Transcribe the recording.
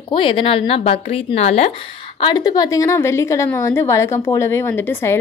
எதனாலனா பக்ரீத்னால. அடுத்து பார்த்திங்கன்னா வெள்ளிக்கிழமை வந்து வழக்கம் போலவே வந்துட்டு செயல்.